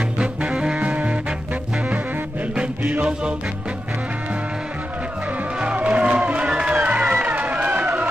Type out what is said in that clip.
El mentiroso.